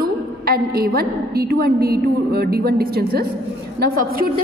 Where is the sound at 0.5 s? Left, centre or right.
Right.